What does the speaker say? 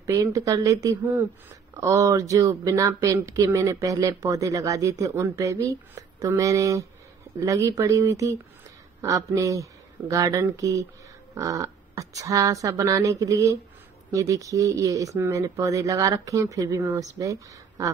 Paint कर लेती हूँ। और जो बिना पेंट के मैंने पहले पौधे लगा दिए थे उन पे भी तो मैंने लगी पड़ी हुई थी अपने गार्डन की अच्छा सा बनाने के लिए। ये देखिए, ये इसमें मैंने पौधे लगा रखे हैं, फिर भी मैं उसमें।